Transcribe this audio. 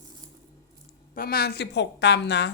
ประมาณ 16 กรัมนะ